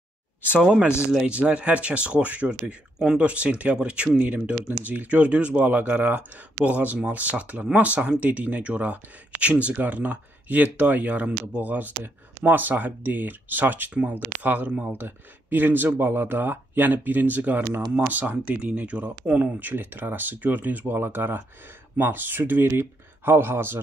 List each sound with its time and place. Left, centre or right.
0.7 s speech: centre; by 23.8 s right